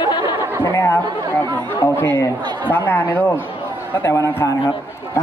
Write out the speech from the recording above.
ใช่ไหมครับ ครับผม โอเคซ้อมนานไหมลูก ตั้งแต่วันอังคารครับ